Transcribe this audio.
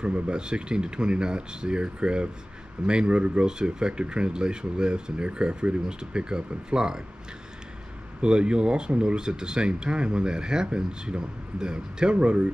From about 16 to 20 knots, the aircraft, the main rotor goes to effective translational lift, and the aircraft really wants to pick up and fly. Well, you'll also notice at the same time when that happens, the tail rotor